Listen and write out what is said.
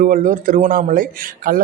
Tiruvallur, Tiruvannamalai,